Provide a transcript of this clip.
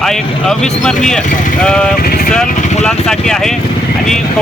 हा एक अविस्मरणीय सहल मुलांसाठी आहे आणि.